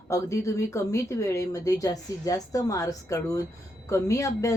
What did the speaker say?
अगदी तुम्ही कमीत वेळेमध्ये जास्तीत जास्त मार्क्स काढून कमी अभ्यास.